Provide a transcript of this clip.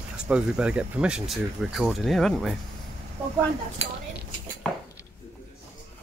I suppose we better get permission to record in here, hadn't we? Well, Grandad's gone in.